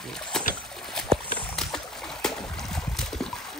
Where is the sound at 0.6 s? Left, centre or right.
Centre.